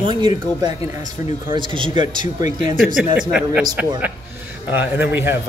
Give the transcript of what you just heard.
Want you to go back and ask for new cards because you got 2 breakdancers and that's not a real sport. And then we have